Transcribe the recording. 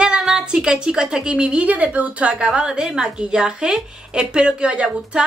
Nada más, chicas y chicos, hasta aquí mi vídeo de productos acabados de maquillaje. Espero que os haya gustado.